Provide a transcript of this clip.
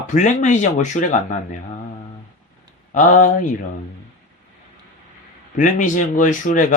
블랙 매지션 걸 슈레가 안 나왔네. 이런. 블랙 매지션 걸 슈레가.